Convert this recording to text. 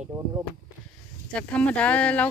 โดนลม จากธรรมดาเรา